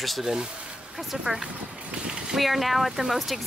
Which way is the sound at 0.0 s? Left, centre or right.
Centre.